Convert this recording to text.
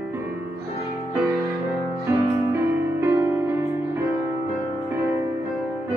(no speech)